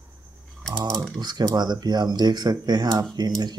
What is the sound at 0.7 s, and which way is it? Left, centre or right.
Speech, right.